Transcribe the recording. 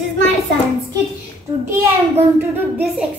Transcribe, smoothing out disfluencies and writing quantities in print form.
This is my science kit. Today I am going to do this.